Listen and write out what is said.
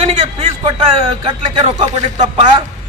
ನಿನಗೆ ಫೀಸ್ ಕೊಟ್ಟ ಕಟ್ಲಿಕ್ಕೆ ರೊಕ್ಕ ಕೊಟ್ಟಿತ್ತಪ್ಪ.